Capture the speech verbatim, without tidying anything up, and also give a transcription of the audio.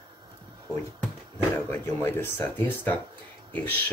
hogy ne ragadjon majd össze a tészta, és